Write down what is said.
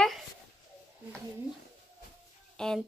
En.